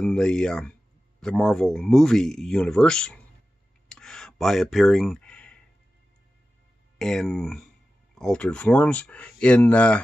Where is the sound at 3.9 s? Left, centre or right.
Centre.